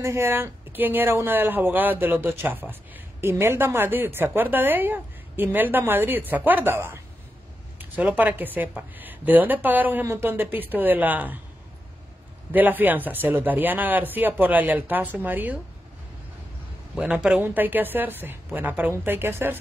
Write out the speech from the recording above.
Quién era una de las abogadas de los dos chafas? Imelda Madrid, ¿se acuerda de ella? Imelda Madrid, ¿se acuerda, va? Solo para que sepa. ¿De dónde pagaron ese montón de pisto de la fianza? ¿Se los darían a García por la lealtad a su marido? Buena pregunta hay que hacerse. Buena pregunta hay que hacerse.